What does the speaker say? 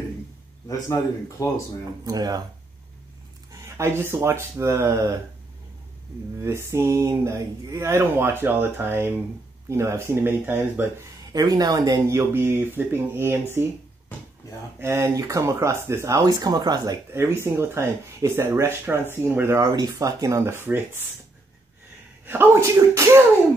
That's not even close, man. Yeah. I just watched the scene. I don't watch it all the time. You know, I've seen it many times, but every now and then you'll be flipping AMC. Yeah. And you come across this. I always come across, like, every single time. It's that restaurant scene where they're already fucking on the fritz. I want you to kill him!